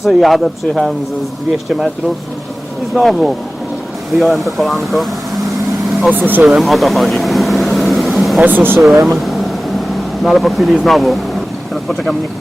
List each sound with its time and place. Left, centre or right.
0.0 s speech: centre
2.9 s speech: centre
6.0 s speech: right
6.4 s vehicle: centre
8.4 s speech: right
8.8 s speech: centre
11.7 s vehicle: centre